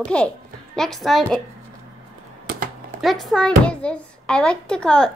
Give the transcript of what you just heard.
Okay, next slime is this. I like to call it